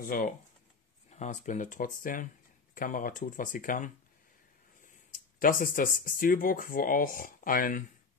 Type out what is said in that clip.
So, es blendet trotzdem. Die Kamera tut, was sie kann. Das ist das Steelbook, wo auch ein